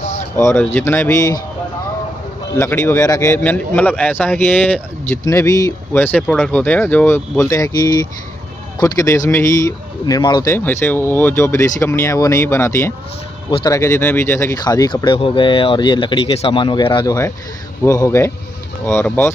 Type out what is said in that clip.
और जितने भी लकड़ी वगैरह के मतलब ऐसा है कि ये जितने भी वैसे प्रोडक्ट होते हैं ना जो बोलते हैं कि खुद के देश में ही निर्माण होते हैं, वैसे वो जो विदेशी कंपनियां हैं वो नहीं बनाती हैं। उस तरह के जितने भी जैसे कि खादी कपड़े हो गए और ये लकड़ी के सामान वगैरह जो है वो हो गए। और बहुत।